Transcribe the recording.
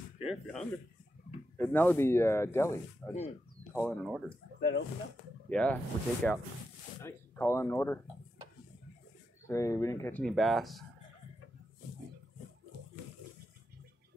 Sure, if you're hungry. No, the deli. I'd call in an order. Is that open now? Yeah, for takeout. Nice. Call in an order. Say we didn't catch any bass.